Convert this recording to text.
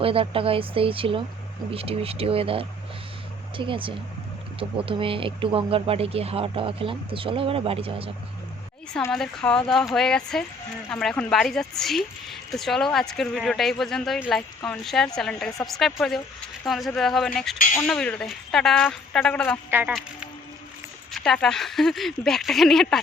ওয়েদারটা গাইস সেই ছিল, বৃষ্টি বৃষ্টি ওয়েদার, ঠিক আছে। তো প্রথমে একটু গঙ্গার পাড়ে গিয়ে হাওয়া টাওয়া খেলাম। তো চলো এবারে বাড়ি যাওয়া যাক। আমাদের খাওয়া দাওয়া হয়ে গেছে, আমরা এখন বাড়ি যাচ্ছি। তো চলো আজকের ভিডিওটা এই পর্যন্তই। Like, comment, share, চ্যানেলটাকে সাবস্ক্রাইব করে দিও। তোমাদের সাথে দেখা হবে নেক্সট অন্য ভিডিওতে। টাটা, টাটা করে দাও। টাটা। টাটা, ব্যাগটাকে নিয়ে টাটা।